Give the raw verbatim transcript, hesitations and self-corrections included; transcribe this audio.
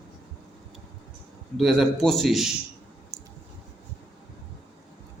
দুই হাজার পঁচিশ।